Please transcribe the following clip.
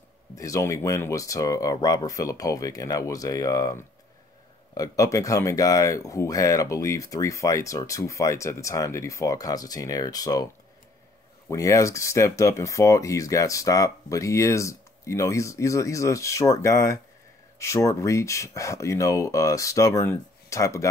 His only win was to Robert Filipovic, and that was a up-and-coming guy who had, I believe, 3 fights or 2 fights at the time that he fought Konstantin Eric. So when he has stepped up and fought, he's got stopped. But he is, you know, he's a short guy, short reach, you know, stubborn type of guy.